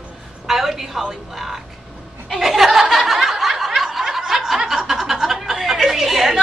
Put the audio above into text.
I would be Holly Black. Literary.